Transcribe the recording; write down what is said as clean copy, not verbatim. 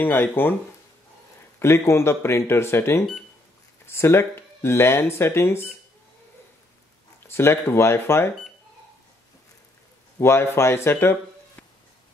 Icon, click on the printer setting, select LAN settings, select Wi-Fi, Wi-Fi setup.